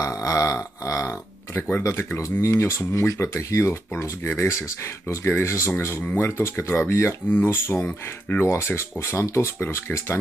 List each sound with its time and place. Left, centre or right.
0.0 s speech: left
1.8 s speech: left